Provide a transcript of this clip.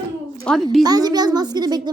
Abi biz Bence biraz maskede bekle.